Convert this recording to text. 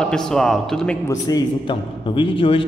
Fala pessoal, tudo bem com vocês? Então, no vídeo de hoje